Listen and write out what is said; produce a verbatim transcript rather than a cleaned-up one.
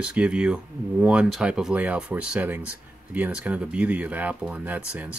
Just give you one type of layout for settings. Again, it's kind of the beauty of Apple in that sense.